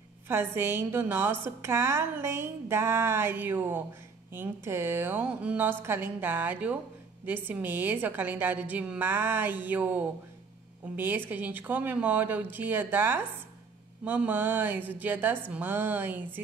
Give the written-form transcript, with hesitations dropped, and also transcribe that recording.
Fazendo o nosso calendário. Então, o nosso calendário desse mês é o calendário de maio, o mês que a gente comemora o Dia das Mamães, o Dia das Mães.